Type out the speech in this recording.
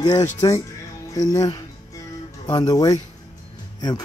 Gas tank in there on the way. And